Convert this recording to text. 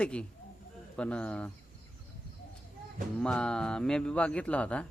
की पण मी बी बाग घेतला होता.